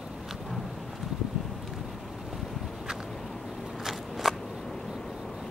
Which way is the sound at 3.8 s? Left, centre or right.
Centre.